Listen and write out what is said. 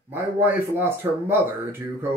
My wife lost her mother to